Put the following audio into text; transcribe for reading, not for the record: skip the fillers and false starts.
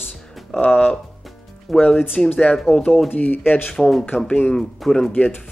Well, it seems that although the Edge Phone campaign couldn't get